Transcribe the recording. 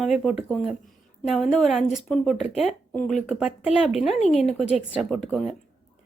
போட்டுக்கோங்க. நான் வந்து ஒரு 5 ஸ்பூன் போட்டிருக்கேன். உங்களுக்கு பத்தலை அப்படின்னா நீங்கள் இன்னும் கொஞ்சம் எக்ஸ்ட்ரா போட்டுக்கோங்க.